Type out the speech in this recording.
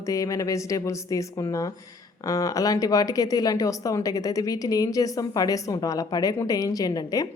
ఏమైనా వెజిటేబుల్స్ తీసుకున్నా అలాంటి వాటికైతే ఇలాంటివి వస్తూ ఉంటాయి కదా. అయితే వీటిని ఏం చేస్తాం, పడేస్తూ ఉంటాం. అలా పడేయకుండా ఏం చేయండి అంటే,